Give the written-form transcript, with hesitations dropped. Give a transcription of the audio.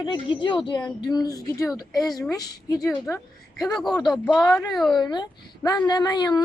Gidiyordu yani, dümdüz gidiyordu. Ezmiş gidiyordu. Köpek orada bağırıyor öyle. Ben de hemen yanına.